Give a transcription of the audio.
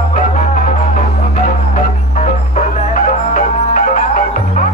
(no speech)